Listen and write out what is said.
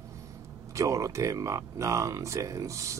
今日のテーマ、ナンセンス。